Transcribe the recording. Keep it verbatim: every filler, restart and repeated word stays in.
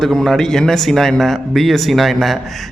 இதுக்கு முன்னாடி என்எஸ்சினா என்ன, பிஎஸ்சினா என்ன?